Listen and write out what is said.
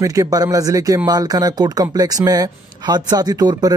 कश्मीर के बारामूला जिले के मालखाना कोर्ट कॉम्प्लेक्स में हादसाती तौर पर